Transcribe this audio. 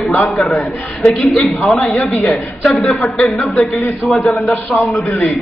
उड़ान कर रहे हैं। लेकिन एक भावना यह भी है, चक दे फट्टे नब दे किली, सुबह जालंधर शाम नु दिल्ली।